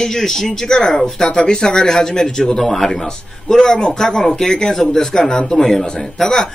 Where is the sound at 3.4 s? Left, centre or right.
Left.